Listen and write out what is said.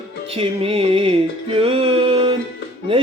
Kimi gün.